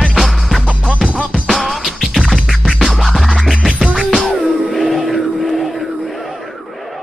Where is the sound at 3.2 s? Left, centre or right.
Centre.